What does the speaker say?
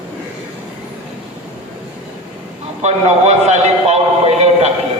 आपण 90 साली पाऊल पहिलं टाकलं.